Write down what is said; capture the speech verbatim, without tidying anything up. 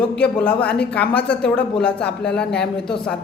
योग्य बोलावं आणि कामाचं तेवढं बोलायचं, आपल्याला न्याय मिळतो. सात.